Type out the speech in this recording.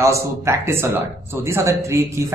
Also practice a lot. So these are the three key